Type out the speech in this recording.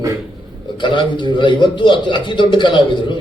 ಕಲಾವಿದರು ಇವರೆಲ್ಲ ಇವತ್ತು ಅತಿ ಅತಿ ದೊಡ್ಡ ಕಲಾವಿದರು.